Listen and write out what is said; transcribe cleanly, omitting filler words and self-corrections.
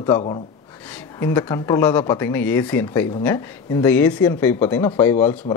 ஆகணும். இந்த கண்ட்ரோலர் தான் பார்த்தீங்கன்னா ACN 5ங்க. இந்த ACN 5 பார்த்தீங்கன்னா 5 வால்ஸ்.